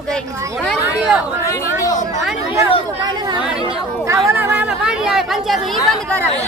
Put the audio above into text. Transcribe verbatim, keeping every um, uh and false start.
પાણી પીઓ, પાણી પીઓ, બીજું કાંઈ નથી. કા ઓલા વાળામાં પાણી આવે, પંચાયત ઈ બંધ કરાવે.